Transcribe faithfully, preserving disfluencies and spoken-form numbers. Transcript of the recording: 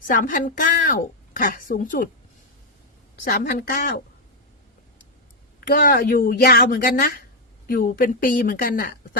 สามพันเก้าค่ะ สูงสุด สามพันเก้า ก็อยู่ยาวเหมือนกันนะ อยู่เป็นปีเหมือนกันน่ะ